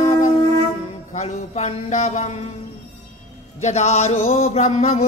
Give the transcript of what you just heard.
खलु पाण्डवं यदारो ब्रह्म।